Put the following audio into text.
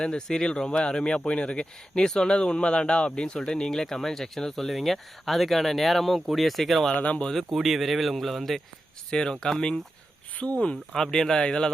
இந்த சீரியல் ரொம்ப அருமையாக போயின்னு இருக்குது. நீ சொன்னது உண்மைதான்டா அப்படின்னு சொல்லிட்டு நீங்களே கமெண்ட் செக்ஷனில் சொல்லுவீங்க. அதுக்கான நேரமும் கூடிய சீக்கிரம் வரதான் போகுது. கூடிய விரைவில் உங்களை வந்து சேரும். கம்மிங் சூன் அப்படின்ற இதில்.